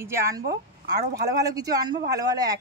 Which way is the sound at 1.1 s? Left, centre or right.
Right.